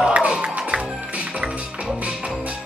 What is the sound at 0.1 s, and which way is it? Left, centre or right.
Music, right.